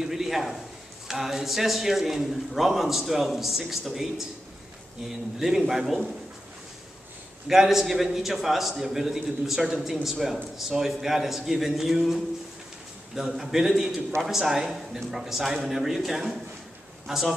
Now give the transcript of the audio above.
Really have. It says here in Romans 12:6-8 in Living Bible, God has given each of us the ability to do certain things well. So if God has given you the ability to prophesy, then prophesy whenever you can, as often.